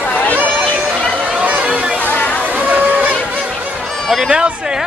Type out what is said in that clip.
Okay, now say.